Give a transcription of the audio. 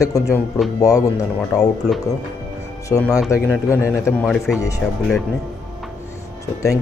కొంచెం ఇప్పుడు బాగుందన్నమాట అవుట్లుక్. సో నాకు తగినట్టుగా నేనైతే మాడిఫై చేసా బుల్లెట్ని. So thank.